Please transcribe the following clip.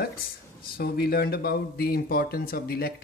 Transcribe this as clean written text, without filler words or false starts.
So we learned about the importance of the lactic.